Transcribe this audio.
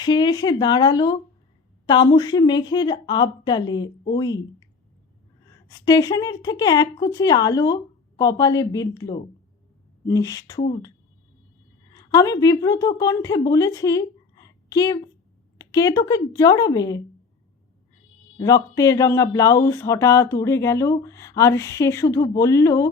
সে এসে দাঁড়ালো তামসী মেঘের আবডালে। ওই স্টেশনের থেকে এক কুচি আলো কপালে বিঁধল, নিষ্ঠুর। আমি বিব্রত কণ্ঠে বলেছি, কে কে তোকে জড়াবে? রক্তের রঙা ব্লাউজ হঠাৎ উড়ে গেল, আর সে শুধু বলল,